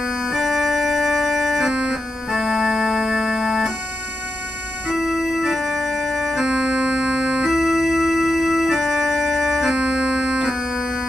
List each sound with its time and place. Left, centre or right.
0.0 s music: centre
0.4 s organ: centre
1.7 s music: centre
4.8 s organ: centre
6.4 s music: centre
7.5 s organ: centre
9.8 s music: centre